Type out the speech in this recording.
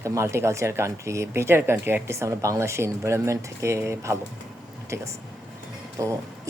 Multicultural country, better country, at least আমরা বাংলাদেশের environment থেকে ভালো, ঠিক আছে। তো।